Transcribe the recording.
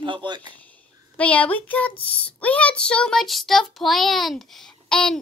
Public. But yeah, we had so much stuff planned, and.